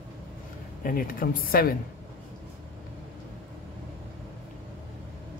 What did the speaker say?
And it comes 7.